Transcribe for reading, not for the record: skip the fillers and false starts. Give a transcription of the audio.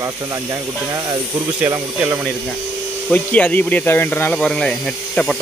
Last வந்து 5 கொடுத்துங்க. அது குறுக்கு ஸ்டேலாம் கொடுத்து எல்லாம் பண்ணியிருக்கேன். கொக்கி அதிகப்படியாக தேவைன்றனால பாருங்களேன் நெட்டை பட்டா.